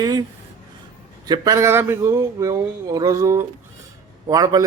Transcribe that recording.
చెప్పాను కదా మీకు, మేము ఒకరోజు వాడపల్లి.